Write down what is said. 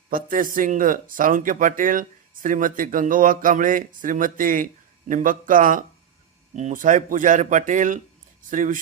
Fateh Singh Salunke Patil, Shrimati Gangavva Kamble, Shrimati Nimbakka Musai Pujari Patil, Shri.